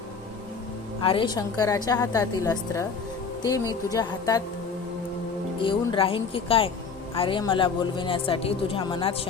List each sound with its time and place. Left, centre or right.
1.0 s a woman's voice: centre
5.5 s speech: centre